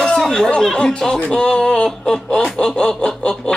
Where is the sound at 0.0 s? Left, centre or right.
Centre.